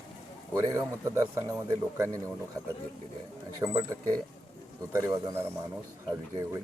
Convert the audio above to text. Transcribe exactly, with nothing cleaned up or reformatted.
कोरेगाव मतदारसंघामध्ये लोकांनी निवडणूक हातात घेतलेली आहे आणि शंभर टक्के तुतारी वाजवणारा माणूस हा विजय होईल.